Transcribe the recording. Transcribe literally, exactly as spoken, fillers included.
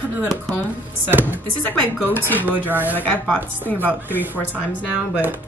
A little comb. So this is like my go-to blow dryer. Like I've bought this thing about three, four times now, but